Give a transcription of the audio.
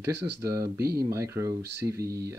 This is the BeMicro CV